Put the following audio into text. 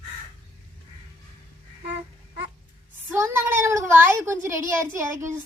சொந்தங்களே, நம்மளுக்கு வாயு கொஞ்சம் ரெடி ஆயிருச்சு. இறக்கி வச்சு.